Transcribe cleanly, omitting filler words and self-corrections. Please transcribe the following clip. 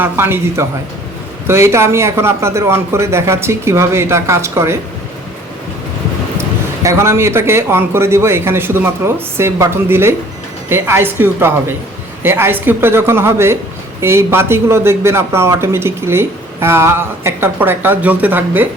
পানি দিতে হয়। তো এটা আমি এখন আপনাদের অন করে দেখাচ্ছি কিভাবে এটা কাজ করে। এখন আমি এটাকে অন করে দিব। এখানে শুধুমাত্র সেভ বাটন দিলেই এই আইস কিউবটা হবে। এই আইস কিউবটা যখন হবে, এই বাতিগুলো দেখবেন আপনার অটোমেটিক্যালি একটার পর একটা জ্বলতে থাকবে।